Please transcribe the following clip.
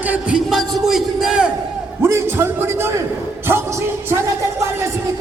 빚만 쓰고 있는데 우리 젊은이들 정신 차려야 되는 거 아니겠습니까?